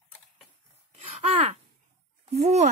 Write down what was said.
А, вот.